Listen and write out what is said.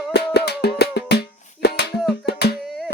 ఈ లోకమే.